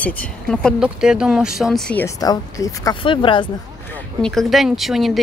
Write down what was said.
Ну, хот-дог-то я думаю, что он съест. А вот и в кафе в разных никогда ничего не.